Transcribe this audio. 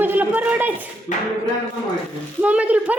तुला परवडायचं? ब्रँड बनवायचं. मम्मी, तुला.